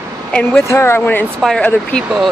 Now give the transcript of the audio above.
And with her, I want to inspire other people.